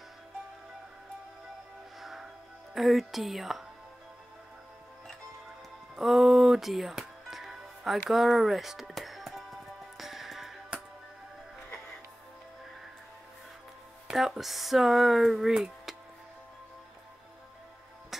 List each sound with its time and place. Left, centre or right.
2.0 s music: centre
2.7 s speech: centre
5.9 s music: centre
14.1 s speech: centre